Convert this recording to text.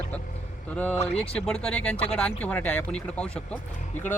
तर एकशे बडकर एक यांच्याकडे आणखी व्हरायटी आहे, आपण इकडे पाहू शकतो इकडं.